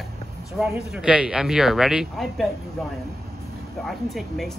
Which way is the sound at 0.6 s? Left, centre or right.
Centre.